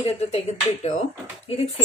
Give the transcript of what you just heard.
ಇರೋದು ತೆಗೆದ್ಬಿಟ್ಟು ಇದಕ್ಕೆ.